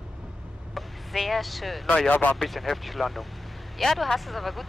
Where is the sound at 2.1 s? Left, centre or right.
Left.